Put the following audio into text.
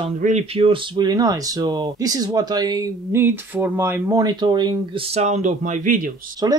Sound really pure, it's really nice. So this is what I need for my monitoring sound of my videos. So